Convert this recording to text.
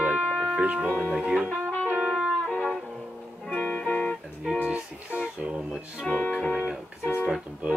Like, are fish bowling like you? And you can just see so much smoke coming out because they sparked them both.